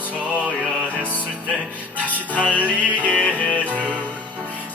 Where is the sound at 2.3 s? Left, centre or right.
Left.